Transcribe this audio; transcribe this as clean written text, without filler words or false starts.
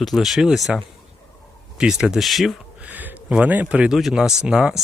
Тут лишилися після дощів, вони прийдуть у нас на